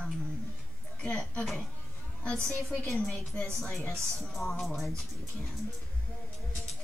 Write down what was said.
Okay. Let's see if we can make this like as small as we can.